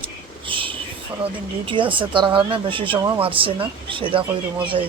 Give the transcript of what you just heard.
পরের দিন ডিউটি আছে, তার কারণে বেশি সময় মারছি না, সিধা কই রুমো যাই।